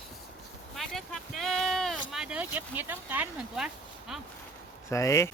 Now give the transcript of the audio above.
มาเด้อครับเด้อ มาเด้อเก็บเห็ดนำกันเหมือนตัว เอา ใส่